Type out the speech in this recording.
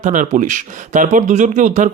থানার পুলিশ। তারপর দুজনকে উদ্ধার।